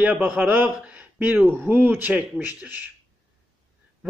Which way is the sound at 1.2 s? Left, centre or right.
Right.